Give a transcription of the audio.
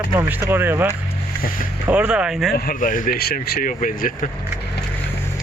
Yapmamıştık, oraya bak. Orada aynı. Orada değişen bir şey yok bence.